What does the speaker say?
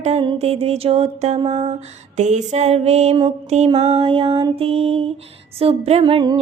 పఠంతి ద్విజోత్తమా తే సర్వే ముక్తిమాయాంతి సుబ్రహ్మణ్య.